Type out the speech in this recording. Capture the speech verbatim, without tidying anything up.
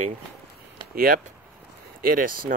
Yep, it is snowing.